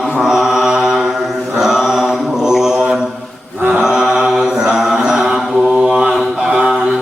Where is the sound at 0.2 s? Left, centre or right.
Centre.